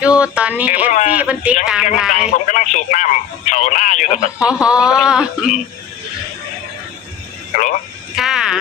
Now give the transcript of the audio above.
อยู่ตอนนี้ เอฟซีเพิ่นติดตามหลาย ผมกำลังสูบน้ำเข้านาอยู่ โอ้โห ฮัลโหล ค่ะ